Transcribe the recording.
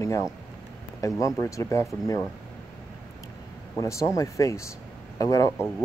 Out, I lumbered to the bathroom mirror. When I saw my face, I let out a